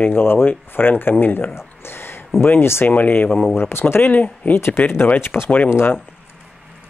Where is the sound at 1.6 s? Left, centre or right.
Left.